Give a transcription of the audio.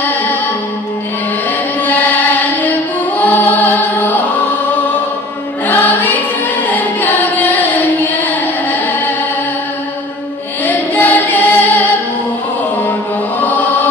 እንደ ልቡ ሆኖ ዳዊትን ቢያገኘው እንደ ልቡ ሆኖ።